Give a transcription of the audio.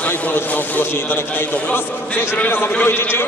最高の時間を過ごしていただきたいと思います。選手の皆さんも今日一日。